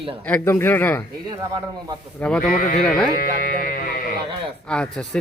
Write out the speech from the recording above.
একদম ঢিলা ঢালা, রাবাতের মতো ঢিলা না? আচ্ছা।